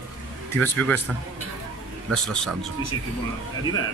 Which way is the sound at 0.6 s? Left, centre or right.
Centre.